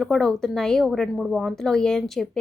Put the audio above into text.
కూడా అవుతున్నాయి. ఒక 2-3 వాంతులు అయ్యాయని చెప్పి.